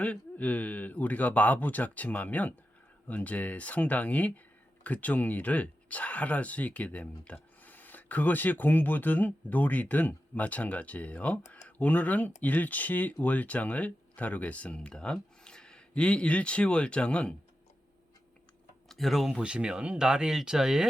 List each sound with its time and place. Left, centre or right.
0.0 s speech: left
18.9 s speech: centre
19.4 s speech: centre